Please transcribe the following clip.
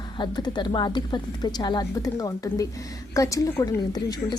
అద్భుత ధర్మ ఆర్థిక పరిస్థితిపై చాలా అద్భుతంగా ఉంటుంది. ఖర్చులను కూడా నియంత్రించుకుంటే.